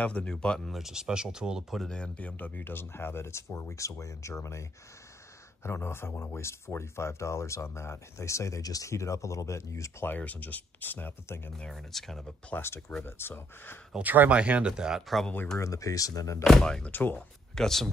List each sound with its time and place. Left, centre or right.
0.0 s speech: centre
0.7 s speech: centre
1.8 s speech: centre; by 10.0 s left
10.0 s speech: left
11.5 s speech: centre
12.5 s speech: left
13.9 s speech: right; by 15.2 s centre
15.5 s speech: left
16.4 s speech: centre
16.9 s speech: left
17.6 s speech: centre